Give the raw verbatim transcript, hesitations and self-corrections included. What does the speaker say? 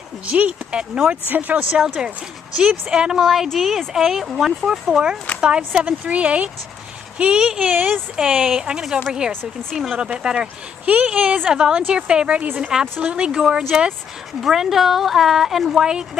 Jeep at North Central Shelter. Jeep's animal I D is A one four four five seven three eight. He is a, I'm gonna go over here so we can see him a little bit better. He is a volunteer favorite. He's an absolutely gorgeous brindle uh, and white.